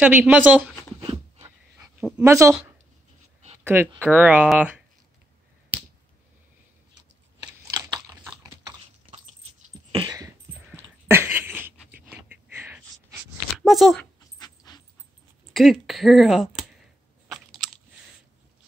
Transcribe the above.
Chubby, muzzle. Muzzle. Good girl. Muzzle. Good girl.